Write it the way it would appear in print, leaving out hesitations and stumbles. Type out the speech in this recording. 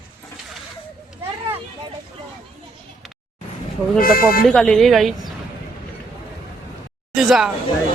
बघू शकता, पब्लिक आलेली आहे गाईज. तुझा.